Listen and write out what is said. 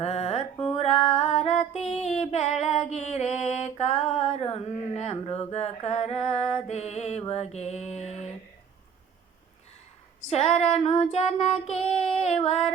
ಕರ್ಪೂರಾರತಿ ಬೆಳಗಿರೆ ಕಾರುಣ್ಯ ಮೃಗಕರ ದೇವಗೆ. ಶರಣು ಜನಕ್ಕೆ ವರ.